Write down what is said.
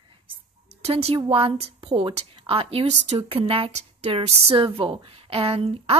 21 port are used to connect the servo, and I